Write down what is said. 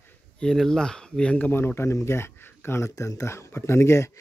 ಏನೆಲ್ಲ ವಿಹಂಗಮ ನೋಟ ನಿಮಗೆ ಕಾಣುತ್ತೆ ಅಂತ. ಬಟ್ ನನಗೆ.